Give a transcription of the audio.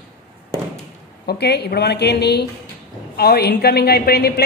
Okay, ఇప్పుడు మనకేంది incoming అయిపోయింది.